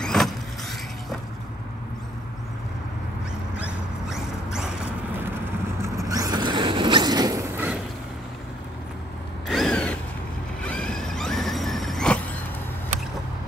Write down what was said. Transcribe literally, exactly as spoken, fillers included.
(no speech)